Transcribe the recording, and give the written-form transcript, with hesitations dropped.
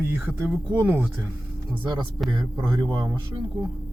Їхати виконувати. Зараз прогріваю машинку.